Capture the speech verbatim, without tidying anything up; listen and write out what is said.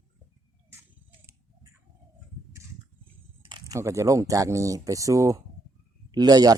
เราก็จะลงจากนี้ไปสู่ เรือยอชต์